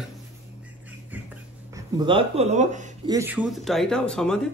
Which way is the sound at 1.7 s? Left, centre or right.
Centre.